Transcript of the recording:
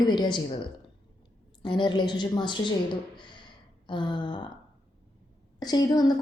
വരിക ചെയ്തത്. അങ്ങനെ റിലേഷൻഷിപ്പ് മാസ്റ്റർ ചെയ്തു. ചെയ്തു വന്ന്.